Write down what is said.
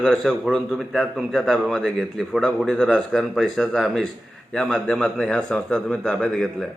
नगरसेवक फोडून तुम्ही त्या तुमच्या ताब्यामध्ये घेतली. फोडाफोडीचं राजकारण, पैशाचा आमिष या माध्यमातून ह्या संस्था तुम्ही ताब्यात घेतल्या.